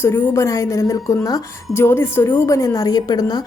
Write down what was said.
സ്വരൂപനായി നിലനിൽക്കുന്ന ജ്യോതി സ്വരൂപൻ എന്നറിയപ്പെടുന്ന.